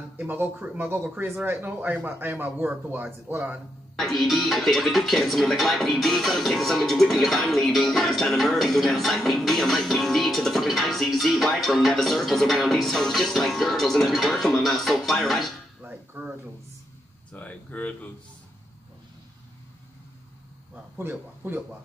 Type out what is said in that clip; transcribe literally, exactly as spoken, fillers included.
Am I go, am I go, go crazy right now? Or am I, am I work towards it? Hold on. I E D. If they ever do cancel me like Live P D, I'm taking some of you with me if I'm leaving. It's time to murder you now, sight meet me. I might be D to the fucking I Z Z Y from now the circles around these hoes just like girdles, and every word from my mouth so fire I like girdles. So like girdles. Wow, pull it up, pull it up.